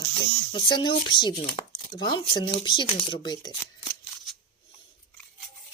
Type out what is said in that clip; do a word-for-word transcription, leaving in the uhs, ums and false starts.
Ну, це необхідно. Вам це необхідно зробити.